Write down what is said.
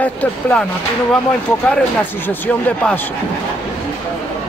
Este es el plano, aquí nos vamos a enfocar en la sucesión de pasos.